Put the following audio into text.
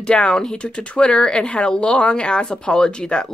Down, he took to Twitter and had a long-ass apology that